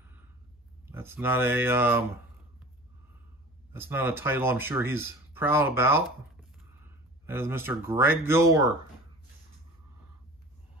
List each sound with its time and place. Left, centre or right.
0.8 s speech: centre
3.7 s speech: centre